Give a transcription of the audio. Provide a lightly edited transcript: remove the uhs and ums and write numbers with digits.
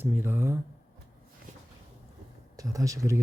자, 다시 그리겠습니다.